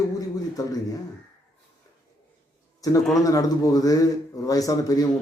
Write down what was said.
ஊதி ஊதி தள்ளுறீங்க? சின்ன குழந்தை நடந்து போகுது, ஒரு வயசான பெரியவங்க.